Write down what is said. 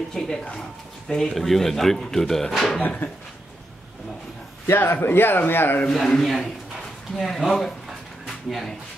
Giving a drip to the ရရရမရရ ညံနေ ညံဟုတ်ကဲ့ ညံနေ။